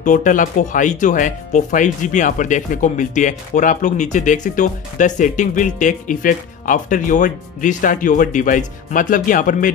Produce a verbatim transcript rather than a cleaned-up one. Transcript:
Total आपको high जो है वो five G B यहाँ पर देखने को मिलती है। और आप लोग नीचे देख सकते हो the setting will take effect after your restart your device, मतलब कि यहाँ पर मैं